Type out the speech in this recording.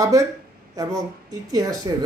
পাবেন এবং ইতিহাসের।